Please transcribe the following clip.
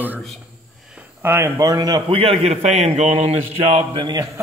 Motors. I am burning up. We got to get a fan going on this job, Benny.